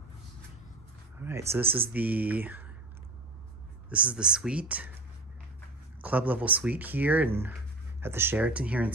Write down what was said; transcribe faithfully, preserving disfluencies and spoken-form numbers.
All right, so this is the this is the suite, club level suite here in at the Sheraton here in